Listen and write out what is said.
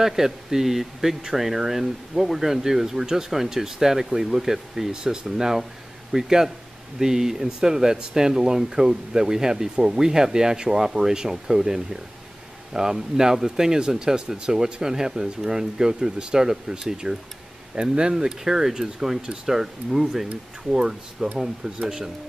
Back at the BigTrainer, and what we're going to do is we're just going to statically look at the system. Now, we've got the, instead of that standalone code that we had before, we have the actual operational code in here. Now, the thing isn't tested, so what's going to happen is we're going to go through the startup procedure, and then the carriage is going to start moving towards the home position.